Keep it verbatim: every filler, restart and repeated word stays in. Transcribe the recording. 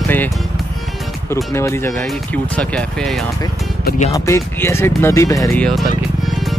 पे रुकने वाली जगह है, ये क्यूट सा कैफ़े है यहाँ पे। और यहाँ पे एक ऐसे नदी बह रही है उतर के।